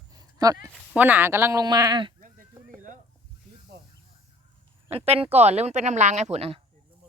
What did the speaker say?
หัวหน้ากำลังลงมา มันเป็นก่อนหรือมันเป็นน้ำล้างไอ้ผุนอ่ะ?